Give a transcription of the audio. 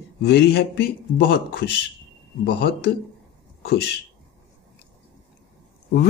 Very happy, बहुत खुश, बहुत खुश।